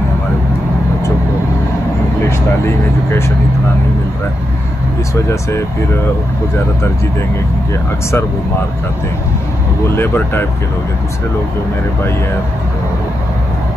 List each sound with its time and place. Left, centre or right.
3.1 s speech: left
9.9 s speech: left